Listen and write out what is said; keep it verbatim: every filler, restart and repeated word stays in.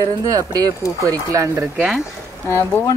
இருந்து அப்படியே பூ பறிக்கலான் இருக்கேன். புவன்.